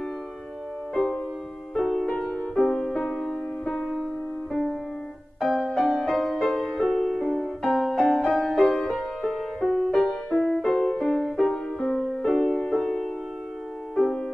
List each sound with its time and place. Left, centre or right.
1.8 s music: centre
2.0 s music: centre
2.5 s music: centre